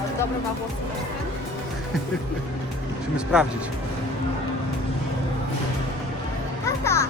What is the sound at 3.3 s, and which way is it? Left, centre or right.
Speech, centre.